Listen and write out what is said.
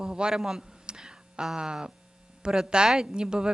Поговоримо про те, ніби ви.